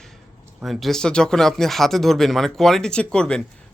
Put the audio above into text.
মানে ড্রেসটা যখন আপনি হাতে ধরবেন, মানে কোয়ালিটি চেক করবেন।